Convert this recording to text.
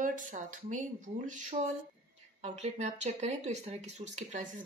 साथ में वूल shawl. Outlet में आप चेक करें तो इस तरह की सूट्स की प्राइसेस।